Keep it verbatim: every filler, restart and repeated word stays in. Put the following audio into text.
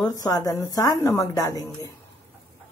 और स्वाद अनुसार नमक डालेंगे।